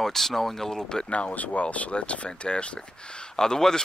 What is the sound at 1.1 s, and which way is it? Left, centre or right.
Speech, left.